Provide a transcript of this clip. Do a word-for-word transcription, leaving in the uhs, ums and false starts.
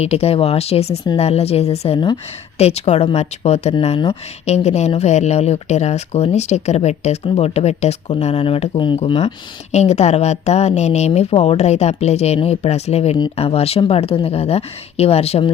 నీట్గా వాష్ చేసేసిన దానిలో చేసేసాను, తెచ్చుకోవడం మర్చిపోతున్నాను. ఇంక నేను ఫేర్ లవ్లీ ఒకటి రాసుకొని స్టిక్కర్ పెట్టేసుకుని బొట్టు పెట్టేసుకున్నాను అనమాట, కుంకుమ. ఇంక తర్వాత నేనేమి పౌడర్ అయితే అప్లై చేయను. ఇప్పుడు అసలే వర్షం పడుతుంది కదా, ఈ వర్షంలో.